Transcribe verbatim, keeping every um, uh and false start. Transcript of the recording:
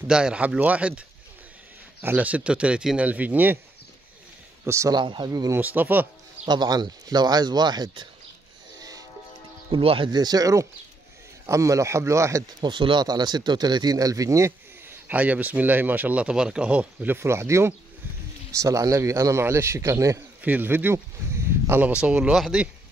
داير حبل واحد على ستة وثلاثين ألف جنيه بالصلاة على الحبيب المصطفى. طبعا لو عايز واحد كل واحد له سعره، أما لو حبل واحد مفصولات على ستة وثلاثين ألف جنيه. حاجة بسم الله ما شاء الله تبارك، أهو بيلفوا لوحديهم. الصلاة على النبي. أنا معلش كان إيه في الفيديو أنا بصور لوحدي.